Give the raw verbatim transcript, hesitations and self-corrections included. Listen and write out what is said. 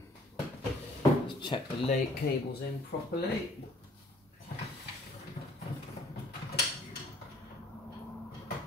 Let's check the late cables in properly.